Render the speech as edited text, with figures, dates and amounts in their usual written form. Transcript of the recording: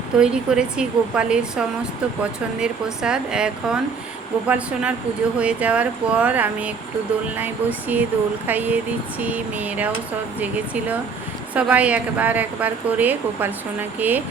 তৈরি করেছি গোপালের সমস্ত পছন্দের প্রসাদ। এখন গোপাল সোনার পুজো হয়ে যাওয়ার পর আমি একটু দোলনায় বসিয়ে দোল খাইয়ে দিচ্ছি। মেয়েরাও সব জেগেছিল, সবাই একবার একবার করে গোপাল সোনাকে।